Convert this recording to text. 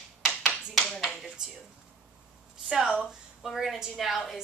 is equal to negative 2. So what we're going to do now is